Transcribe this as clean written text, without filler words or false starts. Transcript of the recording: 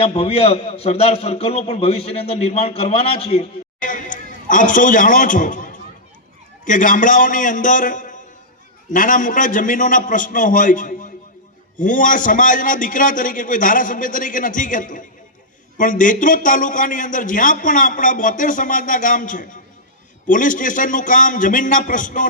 ભવ્ય સરદાર સર્કલનું પણ ભવિષ્યની અંદર નિર્માણ કરવાના છીએ. આપ સૌ જાણો છો કે ગામડાઓની અંદર નાના મોટા જમીનોના પ્રશ્નો હોય છે. હું આ સમાજના દીકરા તરીકે, કોઈ ધારાસભ્ય તરીકે નથી કહેતો, પણ દેત્રોજ તાલુકાની અંદર જ્યાં પણ આપણા 72 સમાજના ગામ છે, પોલીસ સ્ટેશનનું કામ, જમીનના પ્રશ્નો.